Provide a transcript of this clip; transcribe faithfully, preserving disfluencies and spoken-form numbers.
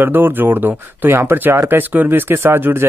कर दो और जोड़ दो, तो यहाँ पर चार का स्क्वायर भी इसके साथ जुड़ जाएगा।